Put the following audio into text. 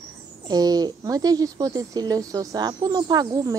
E mwen te jis pote ti leson sa pou nou pa goumen.